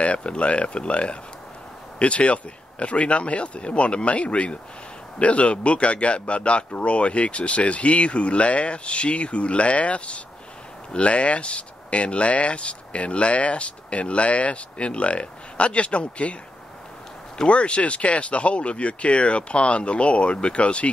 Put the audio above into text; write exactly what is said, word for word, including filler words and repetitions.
And laugh and laugh. It's healthy. That's the reason I'm healthy. It's one of the main reasons. There's a book I got by Doctor Roy Hicks that says, he who laughs, she who laughs, last and last and last and last and last. I just don't care. The word says cast the whole of your care upon the Lord because he